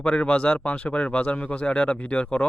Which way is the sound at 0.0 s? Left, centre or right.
Left.